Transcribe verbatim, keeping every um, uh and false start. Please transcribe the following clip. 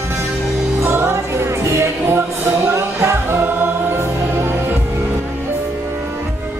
ขอจุดเทียนบวงสรวงพระองค์